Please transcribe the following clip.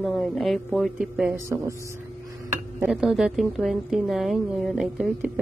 Na ngayon ay 40 pesos. Ito dating 29, ngayon ay 30.